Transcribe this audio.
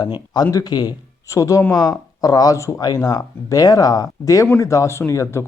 అని. అందుకే సొదొమ రాజు అయిన బేరా దేవుని దాసుని యొద్దకు